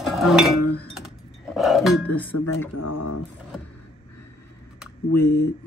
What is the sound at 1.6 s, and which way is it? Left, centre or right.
Speech, centre.